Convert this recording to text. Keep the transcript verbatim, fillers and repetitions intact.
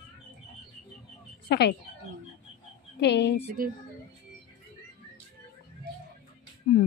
Sakit. Tiis. Sige. Hmm.